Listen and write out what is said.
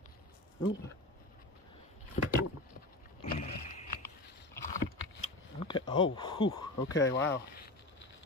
Ooh. Okay. Oh, whew. Okay, wow.